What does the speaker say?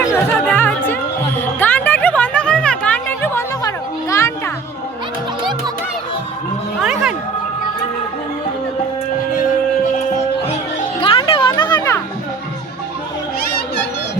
প্রসাদ দেওয়া হচ্ছে। গানটা একটু বন্ধ করো না, গানটা একটু বন্ধ করো, গানটা অনেকক্ষণ গানটা বন্ধ কর না।